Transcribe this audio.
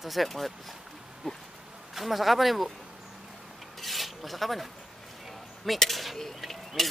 Saya mau lihat. Bu, ini masak apa nih, Bu? Masak apa nih? Mie. Mie.